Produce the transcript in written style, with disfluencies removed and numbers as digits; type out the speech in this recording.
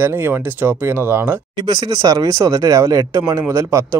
ഈ വണ്ടി സ്റ്റോപ്പ് ചെയ്യുന്നതാണ്. ഈ ബസ്സിന്റെ സർവീസ് വന്നിട്ട് രാവിലെ 8 മണി മുതൽ 10